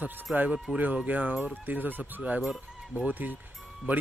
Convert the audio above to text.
Subscriber पूरे हो गए हैं और 300 सब्सक्राइबर बहुत ही बड़ी।